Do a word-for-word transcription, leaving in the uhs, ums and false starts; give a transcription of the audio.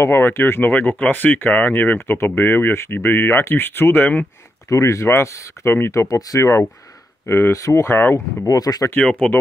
Jakiegoś nowego klasyka, nie wiem, kto to był, jeśli by jakimś cudem któryś z was, kto mi to podsyłał, yy, słuchał, było coś takiego podobnego.